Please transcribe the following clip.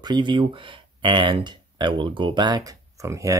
Preview, and I will go back from here.